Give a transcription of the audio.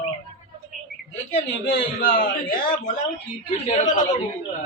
দেখে নেবে এইবার। হ্যাঁ বলে আমি কি কি নিয়ে ফেলে দেবো।